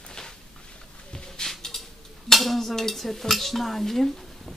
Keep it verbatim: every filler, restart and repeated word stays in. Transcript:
Бронзовый цвет, толщина один.